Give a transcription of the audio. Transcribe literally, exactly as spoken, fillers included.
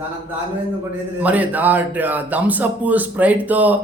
దానికి దారుణమైనది ఇంకోటి ఏది లేదు. మరి థమ్స్అప్ స్ప్రైట్తో.